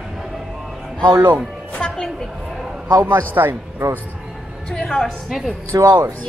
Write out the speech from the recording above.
How long? Suckling pig. How much time roast? 2 hours. 2 hours.